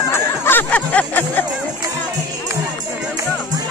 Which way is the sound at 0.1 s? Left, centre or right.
Left.